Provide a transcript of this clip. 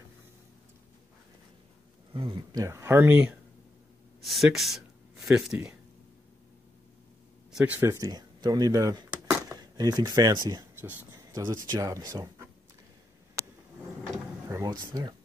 Yeah, Harmony 650. 650. Don't need anything fancy. Just does its job. So remote's there.